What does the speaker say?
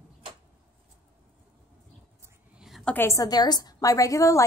Okay, so there's my regular